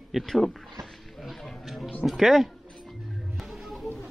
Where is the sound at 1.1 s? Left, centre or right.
Centre.